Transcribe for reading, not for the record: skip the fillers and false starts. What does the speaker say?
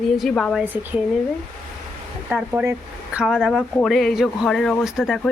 দিয়েছি, বাবা এসে খেয়ে নেবে। তারপরে খাওয়া দাওয়া করে এই যে ঘরের অবস্থা দেখো।